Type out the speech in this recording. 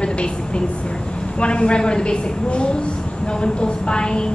The basic things here. You want to remember the basic rules, no impulse buying.